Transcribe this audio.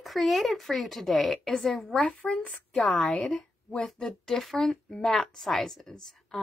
Created for you today is a reference guide with the different mat sizes.